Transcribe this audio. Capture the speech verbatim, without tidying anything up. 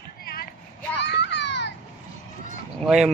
Ngayon.